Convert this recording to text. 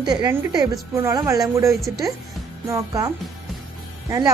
2 table സ്പൂണോളം വെള്ളം കൂടി ഒഴിച്ചിട്ട് നോക്കാം. ഞാൻ.